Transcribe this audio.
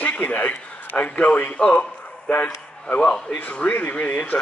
Chicken egg and going up, then, well, it's really, really interesting.